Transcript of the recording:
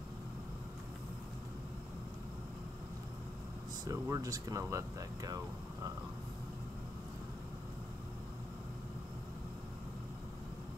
So we're just going to let that go.